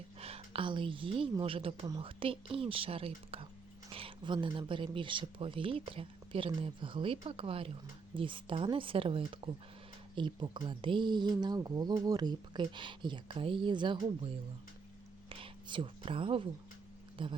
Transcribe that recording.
Але їй може допомогти інша рибка. Вона набере більше повітря, пірне вглиб акваріума, дістане серветку і покладе її на голову рибки, яка її загубила. Цю вправу давай.